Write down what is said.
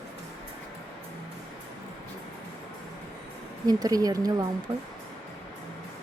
Інтер'єрні лампи.